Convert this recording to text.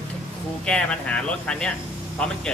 ครูแก้ปัญหารถคันเนี้ยเพราะมันเกิด